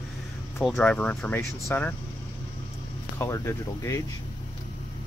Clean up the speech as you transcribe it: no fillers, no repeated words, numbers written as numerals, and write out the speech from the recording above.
Full driver information center, color digital gauge.